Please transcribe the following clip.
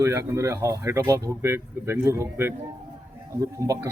ಯಾಕಂದರೆ ಹೈದ್ರಾಬಾದ್ ಹೋಗ್ಬೇಕು, ಬೆಂಗಳೂರು ಹೋಗ್ಬೇಕು ಅಂದ್ರೆ ತುಂಬ ಕಷ್ಟ.